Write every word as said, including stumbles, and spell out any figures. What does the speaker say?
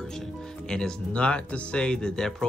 And it's not to say that that pro